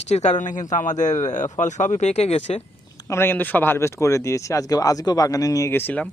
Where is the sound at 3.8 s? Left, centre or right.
Left.